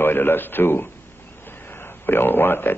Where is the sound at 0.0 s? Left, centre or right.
Left.